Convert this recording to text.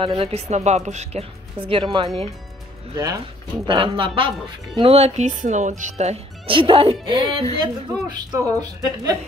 Написано бабушке с Германии. Да? Да. Прям на бабушке? Ну, написано, вот читай. Читай. Это ну что ж.